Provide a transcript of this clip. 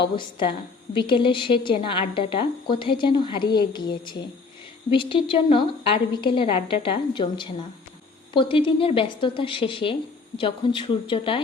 অবস্থা, বিকেলের সে চেনা আড্ডাটা কোথায় যেন হারিয়ে গিয়েছে। বৃষ্টির জন্য আর বিকেলের আড্ডাটা জমছে না। প্রতিদিনের ব্যস্ততার শেষে যখন সূর্যটা